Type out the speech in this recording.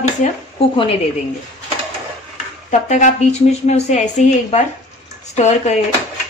इसे अब कुक होने दे देंगे। तब तक आप बीच बीच में उसे ऐसे ही एक बार स्टर करें।